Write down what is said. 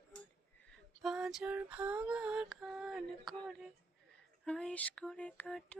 পাঁজর ভাঙা গান করে, আয়েশ করে কাটো।